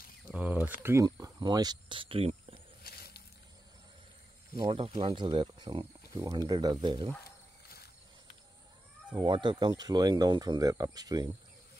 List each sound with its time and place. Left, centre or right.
0.3 s speech: centre; by 2.6 s right
2.8 s squish: left
4.6 s speech: right
7.2 s wild animals: left
9.1 s speech: centre